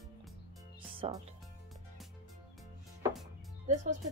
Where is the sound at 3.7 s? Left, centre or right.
Right.